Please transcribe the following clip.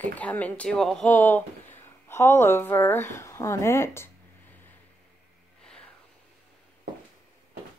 Could come and do a whole haul over on it.